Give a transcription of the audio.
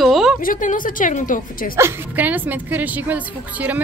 Защото не нося черно толкова често. В крайна сметка решихме да се фокусираме.